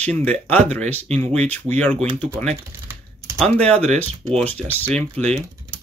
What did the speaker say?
The address in which we are going to connect. And the address was just simply